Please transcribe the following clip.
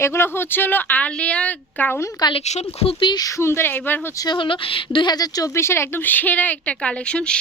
এগুলো হচ্ছে হলো আলিয়া গাউন কালেকশন, খুবই সুন্দর। এবার হচ্ছে হলো 2024-এর একদম সেরা একটা কালেকশন।